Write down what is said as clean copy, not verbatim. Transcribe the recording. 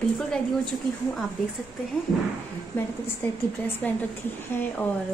बिल्कुल रेडी हो चुकी हूँ, आप देख सकते हैं मैंने कुछ इस टाइप की ड्रेस पहन रखी है और।